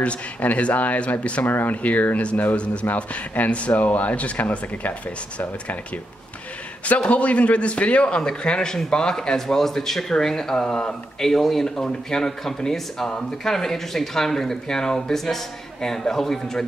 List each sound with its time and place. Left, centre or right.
0.0 s speech: left
1.4 s speech: left
1.8 s speech: left
2.5 s speech: left
7.1 s speech: left; by 16.6 s centre